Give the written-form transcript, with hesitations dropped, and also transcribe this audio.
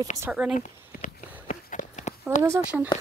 If I start running. Well, there goes Ocean.